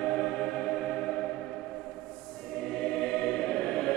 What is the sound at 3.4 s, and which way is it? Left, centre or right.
Choir, centre.